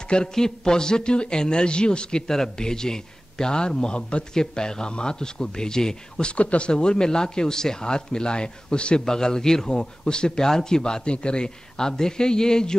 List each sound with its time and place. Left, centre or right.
0.1 s speech: centre
6.3 s a man's voice: left; by 12.7 s centre